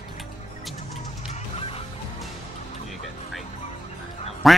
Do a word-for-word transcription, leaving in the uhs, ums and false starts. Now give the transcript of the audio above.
You need to get tight.